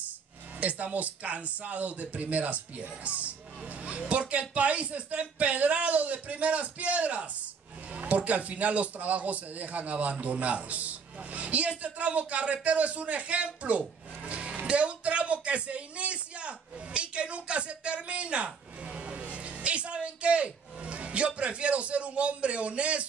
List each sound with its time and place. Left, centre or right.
0.6 s speech: right